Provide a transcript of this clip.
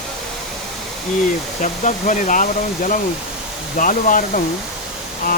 ఈ శబ్దధ్వని రావడం, జలం జాలువారడం. ఆ